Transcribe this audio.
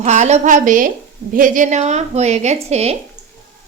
ভালোভাবে ভেজে নেওয়া হয়ে গেছে।